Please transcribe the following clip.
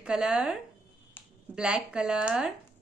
Colour, black colour.